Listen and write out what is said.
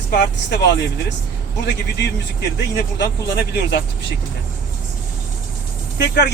Hard disk de bağlayabiliriz. Buradaki video müzikleri de yine buradan kullanabiliyoruz aktif bir şekilde. Tekrar.